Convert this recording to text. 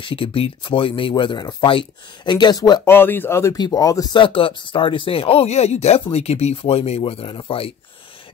She could beat Floyd Mayweather in a fight. And guess what? All these other people, all the suck-ups started saying, oh yeah, you definitely could beat Floyd Mayweather in a fight.